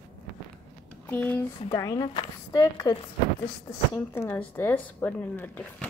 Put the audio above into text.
These Dynastick, it's just the same thing as this, but in a different